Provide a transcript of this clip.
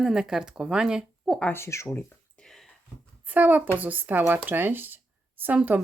Kartkowanie u Asi Szulik. Cała pozostała część są to